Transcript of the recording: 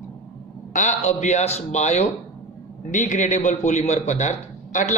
આ અભ્યાસ bio degradable polymer પદાર્થ આટલા.